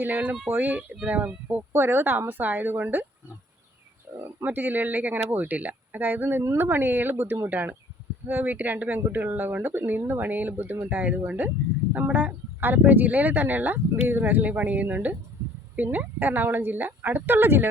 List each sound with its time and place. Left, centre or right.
0.0 s speech: right
4.4 s speech: right